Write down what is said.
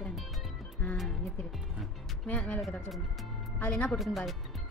நிறுத்திடு. மேலே இருக்க தொடச்சு விடுங்க. அதில் என்ன போட்டிருக்குன்னு பாரு.